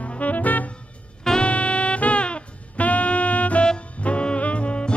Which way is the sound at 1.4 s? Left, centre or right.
Left.